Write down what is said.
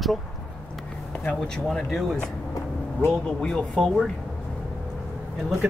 Now what you want to do is roll the wheel forward and look at